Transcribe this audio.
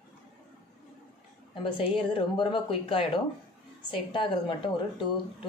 நம்ம செய்கிறது ரொம்ப ரொம்ப குயிக்காகிடும். செட் ஆகிறது மட்டும் ஒரு 2